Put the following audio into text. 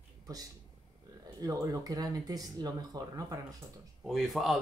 Pues lo que realmente es lo mejor, ¿no?, para nosotros. Og vi får.